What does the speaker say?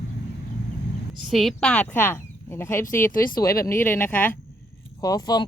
สีปาดค่ะนี่นะคะ FC สวยๆแบบนี้เลยนะคะ ขอฟอร์ม